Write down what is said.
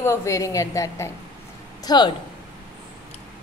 Were wearing at that time. Third,